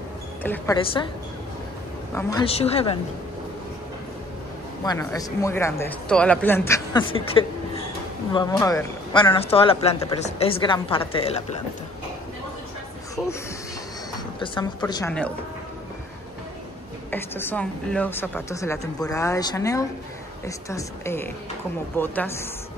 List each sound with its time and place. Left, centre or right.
0.4 s speech: centre
2.1 s speech: centre
4.8 s speech: centre
14.4 s speech: centre
17.1 s speech: centre